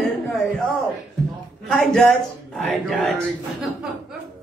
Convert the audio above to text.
Right. Oh. Hi, Dutch. Hi, Dutch.